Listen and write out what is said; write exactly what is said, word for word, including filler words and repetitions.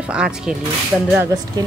आज के लिए, पंद्रह अगस्त के लिए।